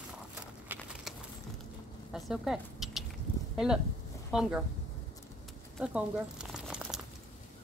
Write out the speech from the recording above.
That's okay. Hey, look, homegirl. Look, homegirl.